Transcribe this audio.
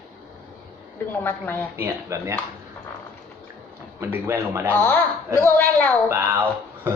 ดึงลงมาทำไมอ่ะ เนี่ยแบบเนี้ย มันดึงแว่นลงมาได้ อ๋อนึกว่าแว่นเรา เปล่า